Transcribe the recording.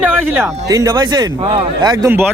তিনটা পাইছেন একদম।